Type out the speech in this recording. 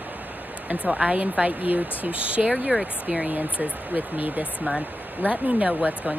And so I invite you to share your experiences with me this month. Let me know what's going